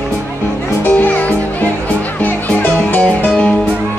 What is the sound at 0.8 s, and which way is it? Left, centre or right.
Music, left.